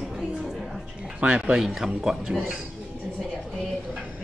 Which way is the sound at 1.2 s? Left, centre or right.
Right.